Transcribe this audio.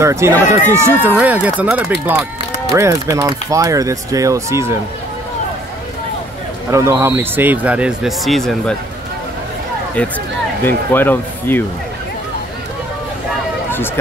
13, number 13 shoots, and Rhea gets another big block. Rhea has been on fire this JO season. I don't know how many saves that is this season, but it's been quite a few. She's